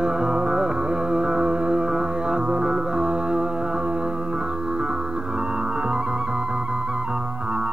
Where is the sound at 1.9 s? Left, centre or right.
Right.